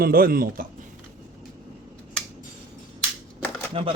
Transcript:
ഉണ്ടോ എന്ന് നോക്കാം. ഞാൻ.